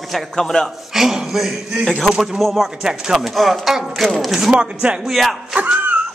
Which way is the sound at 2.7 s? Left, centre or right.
Centre.